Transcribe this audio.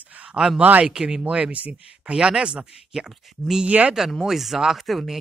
A majke mi moje, mislim, pa ja ne znam, nijedan moj zahtev.